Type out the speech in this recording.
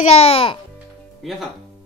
皆さん。